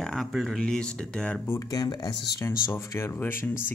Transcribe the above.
Apple released their Bootcamp Assistant software version